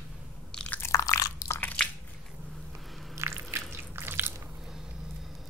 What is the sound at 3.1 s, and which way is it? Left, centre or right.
Squish, right.